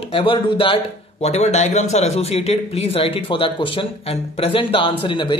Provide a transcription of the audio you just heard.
ever do that. Whatever diagrams are associated, please write it for that question and present the answer in a very